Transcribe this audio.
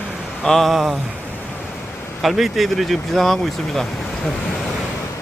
아, 갈매기떼들이 지금 비상하고 있습니다.